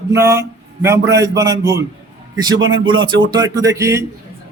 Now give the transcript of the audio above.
না, মেমোরাইজ বানান ভুল, কিছু বানান ভুল আছে, ওটা একটু দেখি।